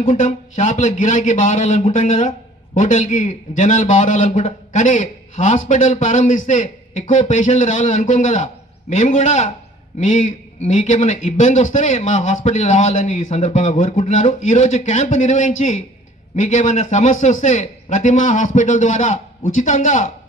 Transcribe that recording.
అనుకుంటాం, షాప్లో గిరాకీ బాగా రావాలనుకుంటాం కదా, హోటల్కి జనాలు బాగా రావాలనుకుంటాం. కానీ హాస్పిటల్ ప్రారంభిస్తే ఎక్కువ పేషెంట్లు రావాలని అనుకోం కదా. మేము కూడా మీకేమైనా ఇబ్బంది వస్తేనే మా హాస్పిటల్కి రావాలని ఈ సందర్భంగా కోరుకుంటున్నారు. ఈరోజు క్యాంప్ నిర్వహించి మీకేమైనా సమస్య వస్తే ప్రతిమా హాస్పిటల్ ద్వారా ఉచితంగా.